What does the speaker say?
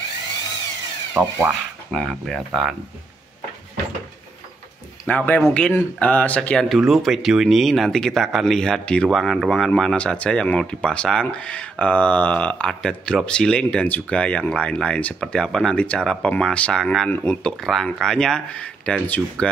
Top lah. Nah, kelihatan. Nah, oke, mungkin sekian dulu video ini. Nanti kita akan lihat di ruangan-ruangan mana saja yang mau dipasang. Ada drop ceiling dan juga yang lain-lain. Seperti apa nanti cara pemasangan untuk rangkanya dan juga.